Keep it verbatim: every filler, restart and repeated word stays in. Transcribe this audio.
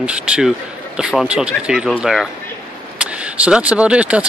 To the front of the cathedral there. So that's about it. That's